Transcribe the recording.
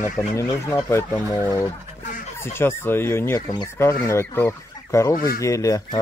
Она там не нужна, поэтому сейчас ее некому скармливать, то коровы ели.